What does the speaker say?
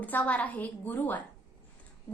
पुढचा वार आहे गुरुवार.